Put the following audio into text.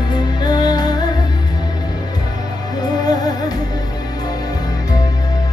Na.